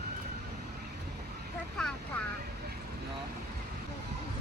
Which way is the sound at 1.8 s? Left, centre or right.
Centre.